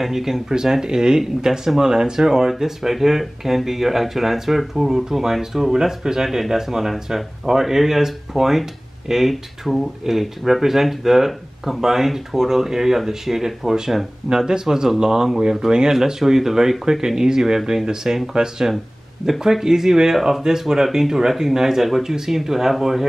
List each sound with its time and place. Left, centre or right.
0.0 s speech: centre